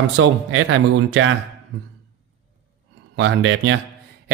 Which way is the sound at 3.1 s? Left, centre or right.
Right.